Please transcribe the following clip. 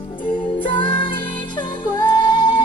早已出轨。